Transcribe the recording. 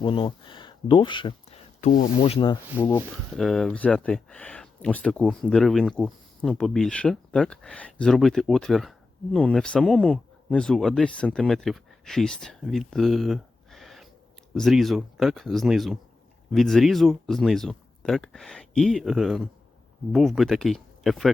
Воно довше, то можна було б взяти ось таку деревинку, ну, побільше, так, зробити отвір, ну, не в самому низу, а десь сантиметрів 6 від зрізу, так, знизу. Від зрізу знизу. Так, і був би такий ефект.